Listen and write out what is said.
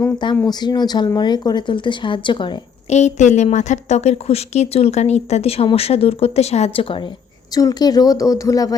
তা মসৃণ ও ঝলমলে করে তুলতে সাহায্য করে। এই তেলে মাথার ত্বকের খুশকি, চুলকানি ইত্যাদি সমস্যা দূর করতে সাহায্য করে। চুলকে রোদ ও ধুলাবালি।